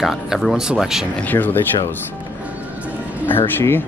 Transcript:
Got everyone's selection, and here's what they chose. Hershey.